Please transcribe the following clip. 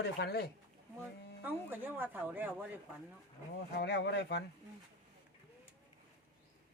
ได้ฝันเลย เมื่อเอ้าก็ยังว่าเฒ่าแล้วบ่ได้ฝันเนาะ โอ้เท่าแล้วบ่ได้ฝัน อืม